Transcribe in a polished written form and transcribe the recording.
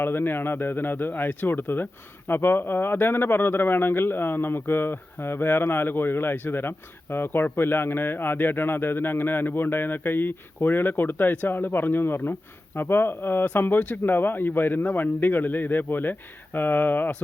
ആൾ തന്നെയാണ് അദ്ദേഹത്തിന് അത് അയച്ചു കൊടുത്തത്. അപ്പോൾ അദ്ദേഹം തന്നെ പറഞ്ഞു, അത്ര വേണമെങ്കിൽ നമുക്ക് വേറെ 4 കോഴികൾ അയച്ചു തരാം, കുഴപ്പമില്ല, അങ്ങനെ ആദ്യമായിട്ടാണ് അദ്ദേഹത്തിന് അങ്ങനെ അനുഭവം ഉണ്ടായെന്നൊക്കെ ഈ കോഴികളെ കൊടുത്തയച്ച ആൾ പറഞ്ഞു എന്ന് പറഞ്ഞു. അപ്പോൾ സംഭവിച്ചിട്ടുണ്ടാവുക ഈ വരുന്ന വണ്ടികളിൽ ഇതേപോലെ.